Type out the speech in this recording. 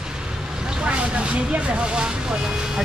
你念的好我。